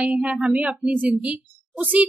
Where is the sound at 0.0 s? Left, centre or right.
Centre.